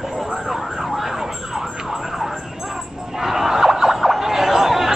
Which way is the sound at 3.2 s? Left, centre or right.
Centre.